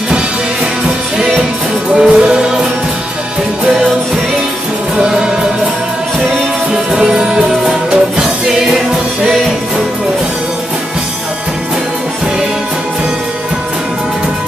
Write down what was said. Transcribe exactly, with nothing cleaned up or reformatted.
Nothing will change the world. Nothing will change the world. Change the world. Nothing will change the world. Nothing will change the world.